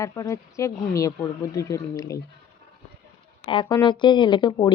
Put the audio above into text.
তারপর হচ্ছে ঘুমিয়ে পড়বো দুজন মিলেই। এখন হচ্ছে ছেলেকে পড়িয়ে।